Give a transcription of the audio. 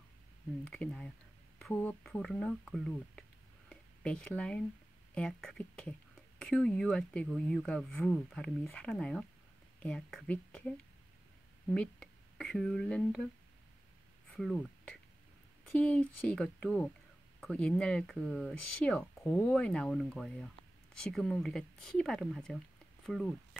그게 나아요. Purpurner Glut. Bächlein erquicke. QU 할 때 그 U가 V 발음이 살아나요. Erquicke mit kühlender Flut. TH 이것도 그 옛날 그 시어, 고어에 나오는 거예요. 지금은 우리가 T 발음하죠. Flut.